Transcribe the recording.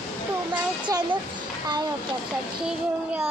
To my channel. I hope आप सब ठीक होंगे।